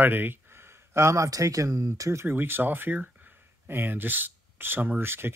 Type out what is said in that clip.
Friday. I've taken 2 or 3 weeks off here and just summer's kicking.